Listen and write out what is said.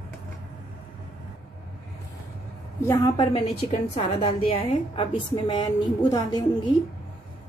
यहाँ पर मैंने चिकन सारा डाल दिया है। अब इसमें मैं नींबू डाल दूँगी।